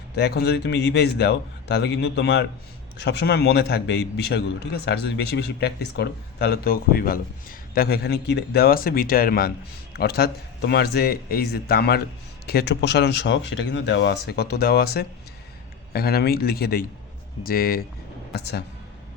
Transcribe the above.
তো এখন যদি তুমি রিভাইজ দাও তাহলে কিন্তু তোমার সবসময় মনে থাকবে এই বিষয়গুলো, ঠিক আছে? আর যদি বেশি বেশি প্র্যাকটিস করো তাহলে তো খুবই ভালো। দেখো এখানে কি দেওয়া আছে, বিটা এর মান, অর্থাৎ তোমার যে এই যে তামার ক্ষেত্র প্রসারণ সহগ সেটা কিন্তু দেওয়া আছে। কত দেওয়া আছে এখানে আমি লিখে দেই যে, আচ্ছা।